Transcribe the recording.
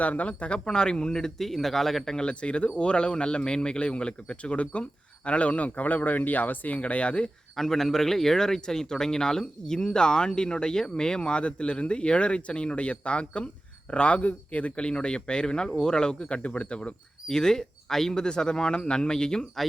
இருந்தாலும் தகப்பனாரை முன்னெடுத்து இந்த காலகட்டங்களில் செய்கிறது ஓரளவு நல்ல மேன்மைகளை உங்களுக்கு பெற்றுக் கொடுக்கும். அதனால் ஒன்றும் கவலைப்பட வேண்டிய அவசியம் கிடையாது. அன்பு நண்பர்களே, ஏழரை சனி தொடங்கினாலும் இந்த ஆண்டினுடைய மே மாதத்திலிருந்து ஏழரை சனியினுடைய தாக்கம் ராகு கேதுக்களினுடைய பெயர்வினால் ஓரளவுக்கு கட்டுப்படுத்தப்படும். இது 50% நன்மையையும்